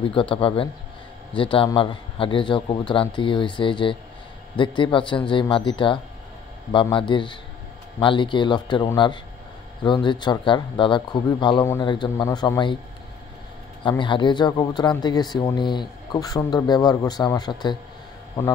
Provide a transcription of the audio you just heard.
অভিজ্ঞতা পাবেন, যেটা আমার হারিয়ে যাওয়া কবুতর আনতে গিয়ে হয়েছে। এই যে দেখতেই পাচ্ছেন যে এই মাদিটা বা মাদির মালিক, এই লফটের ওনার রঞ্জিত সরকার দাদা খুবই ভালো মনের একজন মানুষ, অমায়িক। আমি হারিয়ে যাওয়া কবুতর আনতে গেছি, উনি খুব সুন্দর ব্যবহার করছে আমার সাথে। ওনার।